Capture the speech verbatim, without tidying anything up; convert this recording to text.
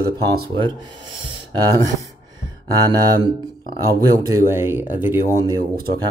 The password. Um, and um, I will do a, a video on the All-Star account.